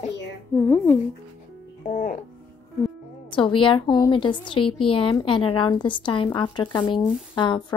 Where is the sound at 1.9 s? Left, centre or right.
Left.